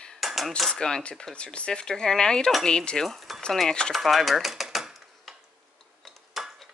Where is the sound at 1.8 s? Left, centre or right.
Left.